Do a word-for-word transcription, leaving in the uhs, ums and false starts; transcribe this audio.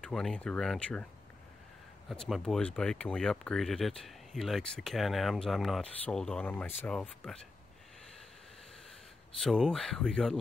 twenty, the Rancher. That's my boy's bike, and we upgraded it. He likes the Can-Ams. I'm not sold on them myself, but so we got